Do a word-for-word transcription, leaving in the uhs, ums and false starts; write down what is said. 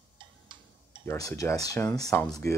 Your suggestion sounds good.